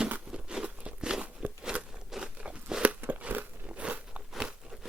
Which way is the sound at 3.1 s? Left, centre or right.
Right.